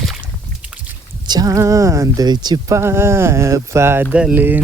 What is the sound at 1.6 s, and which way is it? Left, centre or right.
Speech, right.